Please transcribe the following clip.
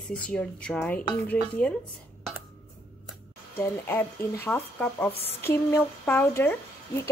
This is your dry ingredients. Then add in half cup of skim milk powder. You